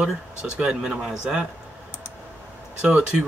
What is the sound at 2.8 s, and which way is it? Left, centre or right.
Speech, right.